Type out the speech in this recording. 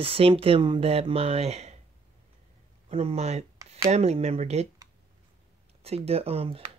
The same thing that one of my family member did. Take the